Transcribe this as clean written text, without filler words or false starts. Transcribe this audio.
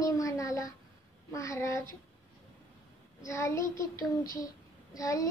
म्हणाला, महाराज, झाली की तुमची झाली.